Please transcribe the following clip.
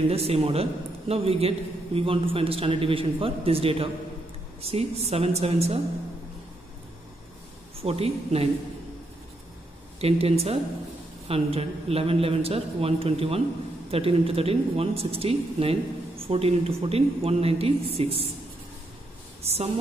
In the same order. Now we want to find the standard deviation for this data. See, 7 sevens are 49, 10 tens are 100, 11 elevens are 121, 13 into 13 169, 14 into 14 196. Sum.